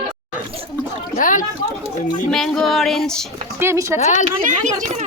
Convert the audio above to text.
Mango, orange.